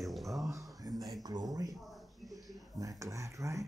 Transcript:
They all are in their glory, in their glad rags.